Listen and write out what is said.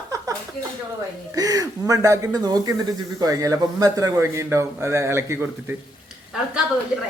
നോക്കി നിന്നിട്ടോള് കുഴങ്ങി. ഉമ്മ ഉണ്ടാക്കിട്ട് നോക്കി നിന്നിട്ട് ചിപ്പി കുഴങ്ങിയല്ലോ. അപ്പൊ ഉമ്മ എത്ര കുഴങ്ങിണ്ടാവും അത് ഇളക്കി കൊടുത്തിട്ട്? ഇളക്കാത്ത വലിയ.